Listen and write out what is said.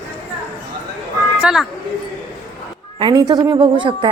चला. आणि इथं तुम्ही बघू शकता.